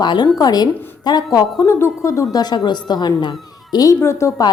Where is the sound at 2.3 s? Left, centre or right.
Left.